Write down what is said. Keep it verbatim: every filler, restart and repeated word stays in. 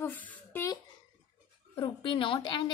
Fifty rupee note and.